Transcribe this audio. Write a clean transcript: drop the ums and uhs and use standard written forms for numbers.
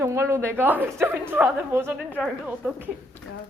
정말로 내가 100점인 줄 아는 모조리인 줄 알면 어떡해. 야.